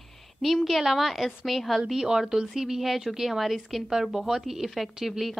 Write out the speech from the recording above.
नीम के अलावा इसमें हल्दी और तुलसी भी है जो कि हमारी स्किन पर बहुत ही इफ़ेक्टिवली।